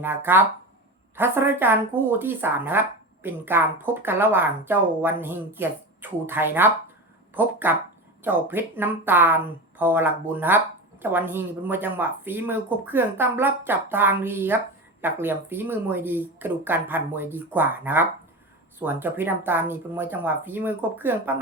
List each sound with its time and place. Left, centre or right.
0.0 s speech: centre